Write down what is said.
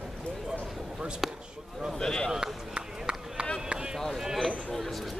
First pitch from the yard.